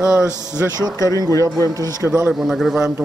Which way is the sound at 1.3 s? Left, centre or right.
Left.